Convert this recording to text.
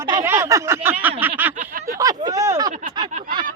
ได้แล้ว เออ